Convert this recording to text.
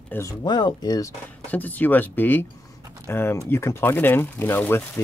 As well is, since it's USB, you can plug it in, you know, with